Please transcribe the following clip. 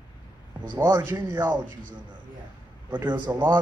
There's a lot of genealogies in there. Yeah. But there's a lot